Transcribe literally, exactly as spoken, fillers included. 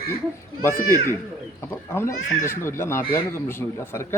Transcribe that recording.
ഈ ബസ് കയറ്റി. അപ്പം അവന് സംരക്ഷണമില്ല, നാട്ടുകാരന് സംരക്ഷണമില്ല, സർക്കാർ.